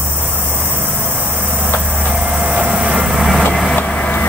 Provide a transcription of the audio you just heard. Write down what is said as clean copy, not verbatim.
(no speech)